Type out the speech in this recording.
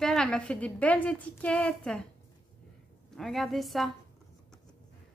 Elle m'a fait des belles étiquettes. Regardez ça.